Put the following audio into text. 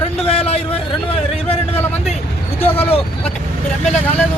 22,000 మంది ఉద్యోగాలు మీరు ఎమ్మెల్యే కాలేదు.